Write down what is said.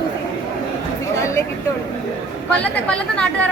ചെയ്താലേ കിട്ടുള്ളൂ. കൊല്ലത്തെ നാട്ടുകാർ.